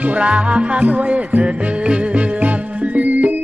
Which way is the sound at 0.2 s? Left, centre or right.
Right.